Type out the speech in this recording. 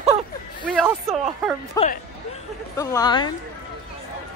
We also are, but the line.